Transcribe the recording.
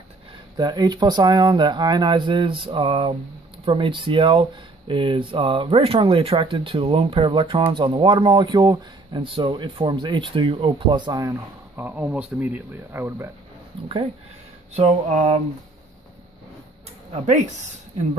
That H plus ion that ionizes from HCl is very strongly attracted to the lone pair of electrons on the water molecule, and so it forms the H3O plus ion almost immediately, I would bet. Okay, so a base in